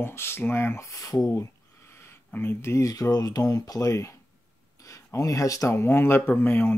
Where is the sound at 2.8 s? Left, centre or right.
Left.